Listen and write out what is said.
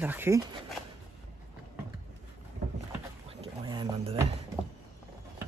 Lucky. I can get my hand under there.